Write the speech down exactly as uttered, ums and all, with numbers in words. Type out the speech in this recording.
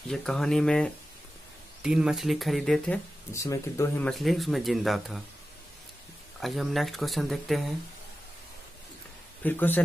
ये कहानी में तीन मछली खरीदे थे, जिसमें कि दो ही मछली उसमें जिंदा था। आज हम नेक्स्ट क्वेश्चन देखते हैं। फिर क्वेश्चन।